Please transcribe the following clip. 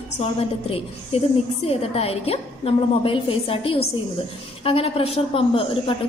Solvent 3. ഇത് mix ചെയ്തിട്ടായിരിക്കും നമ്മൾ mobile face ആയിട്ട് യൂസ് ചെയ്യുന്നത്. അങ്ങനെ പ്രഷർ പമ്പ് ഒരു.